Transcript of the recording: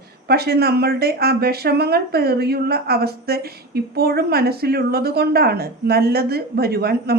പക്ഷെ നമ്മളുടെ ആ വിഷമങ്ങൾ പേറിയുള്ള അവസ്ഥ ഇപ്പോഴും മനസ്സിലുള്ളത് കൊണ്ടാണ് നല്ലത് വരുവാൻ.